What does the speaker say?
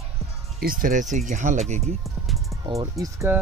इस तरह से यहाँ लगेगी। और इसका